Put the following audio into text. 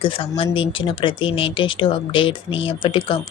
సంబంధించిన ప్రతి లేటెస్ట్ అప్డేట్స్ని ఎప్పటికప్పుడు.